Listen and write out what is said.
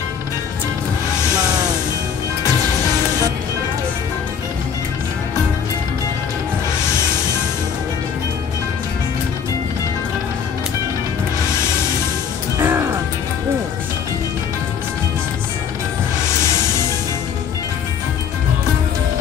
Come on. Ah, bitch.